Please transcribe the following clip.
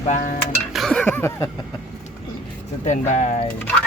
บ้าน standby.